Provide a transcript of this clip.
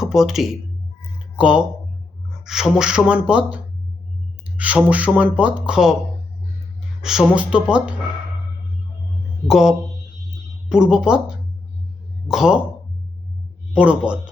পদটি ক সমস্যমান পদ, সমস্যমান পদ, খ সমস্ত পদ, গ পূর্বপদ, ঘ পরপদ।